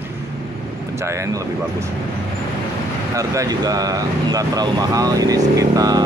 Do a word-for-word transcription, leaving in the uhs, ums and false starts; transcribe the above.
Pencahayaannya lebih bagus. Harga juga nggak terlalu mahal, ini sekitar